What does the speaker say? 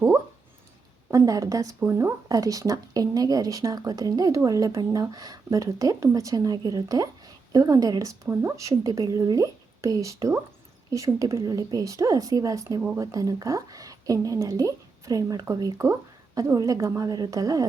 ಒಂದು ಅರ್ಧ ಸ್ಪೂನು ಅರಿಶಿನ. ಎಣ್ಣೆಗೆ ಅರಿಶಿನ ಹಾಕೋದ್ರಿಂದ ಇದು ಒಳ್ಳೆ ಬಣ್ಣ ಬರುತ್ತೆ, ತುಂಬ ಚೆನ್ನಾಗಿರುತ್ತೆ. ಇವಾಗ ಒಂದೆರಡು ಸ್ಪೂನು ಶುಂಠಿ ಬೆಳ್ಳುಳ್ಳಿ ಪೇಸ್ಟು. ಈ ಶುಂಠಿ ಬೆಳ್ಳುಳ್ಳಿ ಪೇಸ್ಟು ಹಸಿ ವಾಸನೆ ಹೋಗೋ ತನಕ ಎಣ್ಣೆಯಲ್ಲಿ ಫ್ರೈ ಮಾಡ್ಕೋಬೇಕು. ಅದು ಒಳ್ಳೆ ಘಮ ಬರುತ್ತಲ್ಲ.